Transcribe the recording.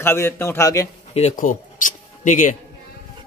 खा भी देता हूँ उठा के, ये देखो, देखिए।